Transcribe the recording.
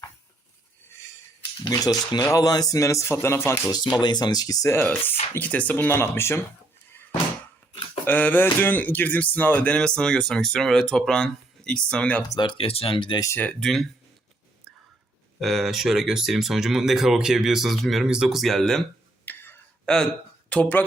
Bugün çalıştık bunları. Allah'ın isimlerine, sıfatlarına falan çalıştım. Allah insan ilişkisi. Evet. İki testte bundan atmışım. Ve dün girdiğim sınav, deneme sınavını göstermek istiyorum. Öyle toprağın ilk sınavını yaptılar. Geçen bir de işte dün. Şöyle göstereyim sonucumu. Ne kadar okuyabiliyorsunuz bilmiyorum. 109 geldi. Evet. Toprak.